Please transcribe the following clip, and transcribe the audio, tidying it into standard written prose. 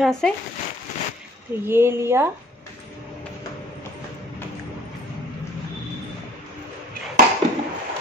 से तो ये लिया।